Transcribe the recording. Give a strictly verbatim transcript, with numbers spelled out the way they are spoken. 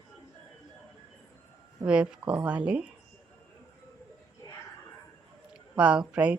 వేపుకోవాలి. బాగా ఫ్రై.